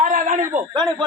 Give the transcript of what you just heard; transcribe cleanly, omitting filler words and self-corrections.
வேனுக்கு போ. வேனுக்கு.